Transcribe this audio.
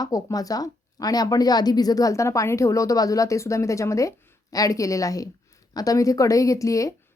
कोकमाचा. आणि आपण जे आधी भिजत घालताना पाणी ठेवलं होतं बाजूला ते सुद्धा मी त्याच्यामध्ये ॲड केलेलं आहे. आता मी इथे कढई घेतली आहे.